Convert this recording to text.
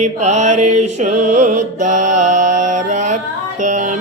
పరిశుద్ధ రక్తమే.